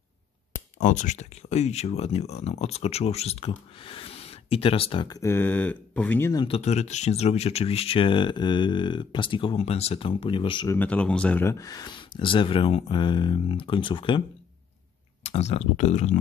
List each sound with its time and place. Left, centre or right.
0.7 s speech: left; by 6.4 s centre
6.4 s speech: left
10.8 s speech: centre
15.2 s speech: left